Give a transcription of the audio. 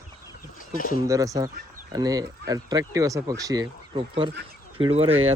खूप सुंदर असा आणि अट्रॅक्टिव्ह असा पक्षी आहे. प्रॉपर फीडवर आहे.